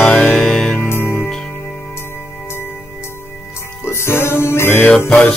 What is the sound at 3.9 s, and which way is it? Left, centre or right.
Music, left.